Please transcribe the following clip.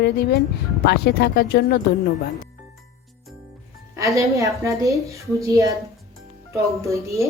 দিবেন। পাশে থাকার জন্য ধন্যবাদ। আজ আমি আপনাদের সুজি আর টক দই দিয়ে।